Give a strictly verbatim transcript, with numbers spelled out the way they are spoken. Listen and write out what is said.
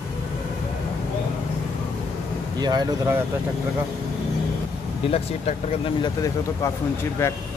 ये high low धरा जाता है ट्रैक्टर का। Deluxe seat tractor के अंदर मिल जाता है, देख सकते हो काफ़ी ऊंची बैक।